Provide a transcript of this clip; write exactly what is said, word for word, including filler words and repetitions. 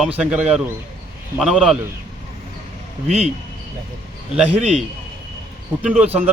సోమశంకర్ గారు మనవరాలు వి లహిరి పుట్టినరోజు సందర్భంగా.